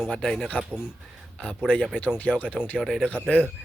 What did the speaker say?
งหวัดใดนะครับผม ผู้ใดอยากไปท่องเที่ยวก็ท่องเที่ยวได้นะครับเด้อ